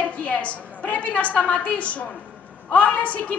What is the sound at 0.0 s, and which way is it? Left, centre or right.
A woman's voice, left.